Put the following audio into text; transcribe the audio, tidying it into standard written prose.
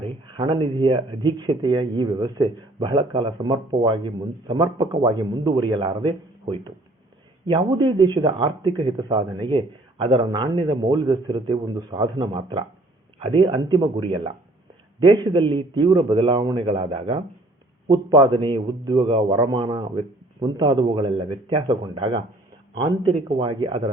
ಹಣನಿಧಿಯ ಅಧೀಕ್ಷತೆಯ ಈ ವ್ಯವಸ್ಥೆ ಬಹಳ ಕಾಲ ಸಮರ್ಪಕವಾಗಿ ಮುಂದುವರಿಯಲಾರದೆ ಹೋಯಿತು. ಯಾವುದೇ ದೇಶದ ಆರ್ಥಿಕ ಹಿತಸಾಧನೆಗೆ ಅದರ ನಾಣ್ಯದ ಮೌಲ್ಯದ ಸ್ಥಿರತೆ ಒಂದು ಸಾಧನ ಮಾತ್ರ, ಅದೇ ಅಂತಿಮ ಗುರಿಯಲ್ಲ. ದೇಶದಲ್ಲಿ ತೀವ್ರ ಬದಲಾವಣೆಗಳಾದಾಗ ಉತ್ಪಾದನೆ, ಉದ್ಯೋಗ, ವರಮಾನ ಮುಂತಾದವುಗಳೆಲ್ಲ ವ್ಯತ್ಯಾಸಗೊಂಡಾಗ ಆಂತರಿಕವಾಗಿ ಅದರ.